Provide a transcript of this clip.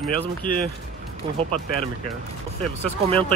Mesmo que com roupa térmica. Não sei, vocês comentam.